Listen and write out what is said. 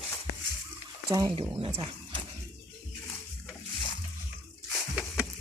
จะให้ดูนะจ๊ะ